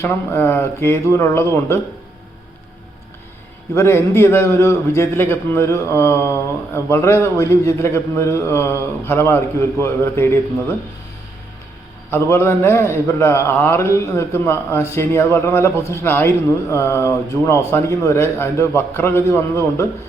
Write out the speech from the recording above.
കേതുവിനുള്ളത് കൊണ്ട് ഇവർ എന്ത് ചെയ്താലും ഒരു വിജയത്തിലേക്ക് എത്തുന്നൊരു, വളരെ വലിയ വിജയത്തിലേക്ക് എത്തുന്നൊരു ഫലമായിരിക്കും ഇവരെ തേടിയെത്തുന്നത്. അതുപോലെ തന്നെ ഇവരുടെ ആറിൽ നിൽക്കുന്ന ശനി, അത് വളരെ നല്ല പൊസിഷൻ ആയിരുന്നു ജൂൺ അവസാനിക്കുന്നവരെ. അതിന്റെ വക്രഗതി വന്നതുകൊണ്ട്.